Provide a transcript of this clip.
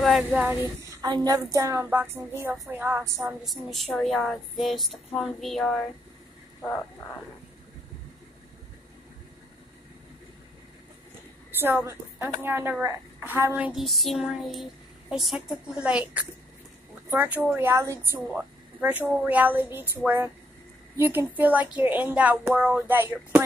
Everybody, I've never done an unboxing video for y'all, so I'm just going to show y'all this, the CloneVR. So, I never had one of these, seen one of these. It's technically like virtual reality to where you can feel like you're in that world that you're playing.